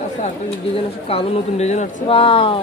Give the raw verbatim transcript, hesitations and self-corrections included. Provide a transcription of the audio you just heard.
আচ্ছা, ডিজাইন আছে, কালো নতুন ডিজাইন আছে। ওয়াও।